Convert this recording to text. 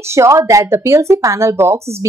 Make sure that the PLC panel box is